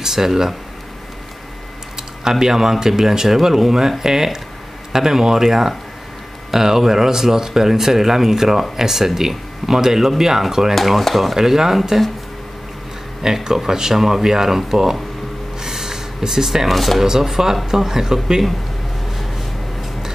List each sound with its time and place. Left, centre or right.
0.0 s speech: centre
2.0 s speech: centre
10.7 s speech: centre
11.3 s speech: centre
13.2 s speech: centre
15.6 s a sound: centre
16.6 s speech: centre
17.2 s speech: centre